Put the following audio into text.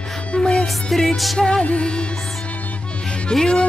Мы встречались и.